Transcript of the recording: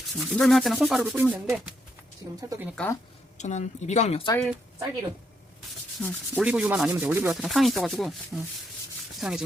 인절미 할 때는 콩가루를 뿌리면 되는데 지금 찰떡이니까 저는 이 미강유, 쌀기름, 올리브유만 아니면 돼요. 올리브유 같은 건 향이 있어가지고 이상해지니까.